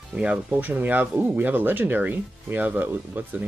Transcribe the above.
We have a potion. We have, ooh, we have a legendary. We have a, what's the name?